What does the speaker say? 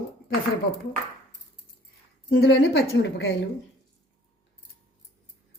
పెసరపప్పు, ఇందులోనే పచ్చిమిరపకాయలు.